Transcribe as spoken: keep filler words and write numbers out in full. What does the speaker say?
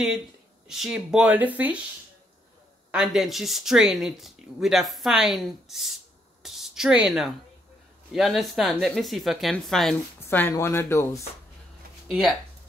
She boiled the fish and then she strained it with a fine strainer. You understand? Let me see if I can find find one of those. Yeah.